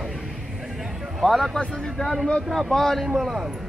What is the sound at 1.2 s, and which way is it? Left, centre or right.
Speech, centre.